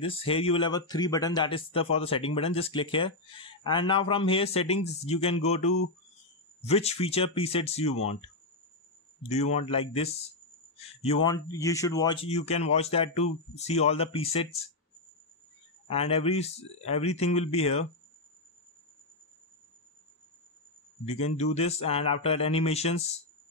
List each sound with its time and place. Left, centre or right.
0.0 s speech: centre
9.3 s speech: centre
15.9 s speech: centre
21.0 s speech: centre